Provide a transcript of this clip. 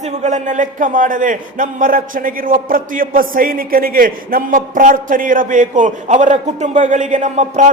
ಹಸಿವುಗಳನ್ನು ಲೆಕ್ಕ ಮಾಡದೆ ನಮ್ಮ ರಕ್ಷಣೆಗಿರುವ ಪ್ರತಿಯೊಬ್ಬ ಸೈನಿಕನಿಗೆ ನಮ್ಮ ಪ್ರಾರ್ಥನೆ ಇರಬೇಕು. ಅವರ ಕುಟುಂಬಗಳಿಗೆ ನಮ್ಮ.